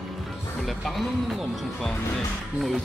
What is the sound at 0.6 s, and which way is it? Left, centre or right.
Speech, centre.